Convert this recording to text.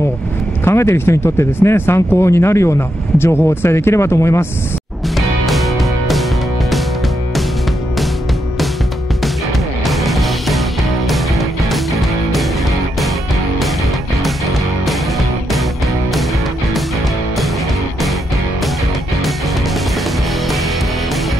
を考えている人にとってですね、参考になるような情報をお伝えできればと思います。